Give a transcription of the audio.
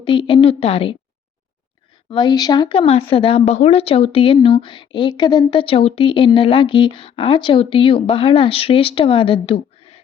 ಎನ್ನುತ್ತಾರೆ. ವೈಶಾಖ ಮಾಸದ ಬಹುಳ ಚೌತಿಯನ್ನು ಏಕದಂತ ಚೌತಿ ಎನ್ನಲಾಗಿ ಆ ಚೌತಿಯು ಬಹಳ ಶ್ರೇಷ್ಠವಾದದ್ದು.